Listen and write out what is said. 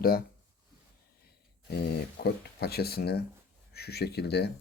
Da kot paçasını şu şekilde.